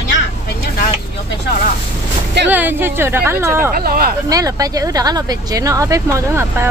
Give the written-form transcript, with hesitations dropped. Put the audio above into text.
Nhá, phải nhớ là vô phải sao đó. Ừ, chứ chờ được lo. Mẹ là bây giờ được lo bị chế nó ở bên mò đó mà.